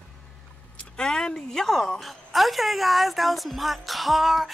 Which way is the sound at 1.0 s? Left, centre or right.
Centre.